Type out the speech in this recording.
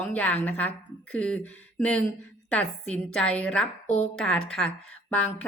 อย่างนะคะ คือ 1. ตัดสินใจรับโอกาสค่ะ บางค